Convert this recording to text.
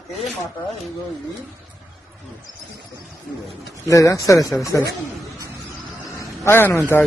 ఏ మాట ఇగో ఇది. లేదా? సరే సరే సరే. ఆగు హనుమంత్, ఆగు.